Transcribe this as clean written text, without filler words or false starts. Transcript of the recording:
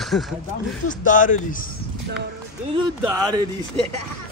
Vai dar muitos dólares. Dólares.